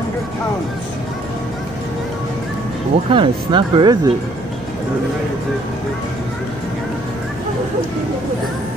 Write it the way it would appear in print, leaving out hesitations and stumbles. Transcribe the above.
Pounds. What kind of snapper is it?